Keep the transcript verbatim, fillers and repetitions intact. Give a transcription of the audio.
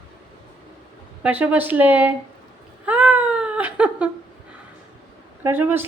कसे बसले? हा, कसे बसले?